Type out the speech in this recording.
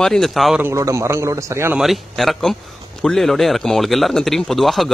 மாதிரி இந்த தாவரங்களோட மரங்களோட சரியான மாதிரி இறக்கம், புள்ளைகளோட இறக்கம். உங்களுக்கு எல்லாருக்கும் தெரியும், பொதுவாக.